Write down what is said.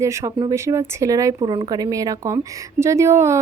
স্বপ্ন বেশিরভাগ ছেলেরাই পূরণ করে, মেয়েরা কম। যদিও।